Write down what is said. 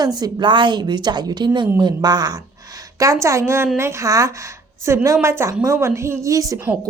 กิน 10 ไร่ หรือจ่ายอยู่ที่ 10,000 บาท การจ่ายเงินนะคะ สืบเนื่องมาจากเมื่อวันที่ 26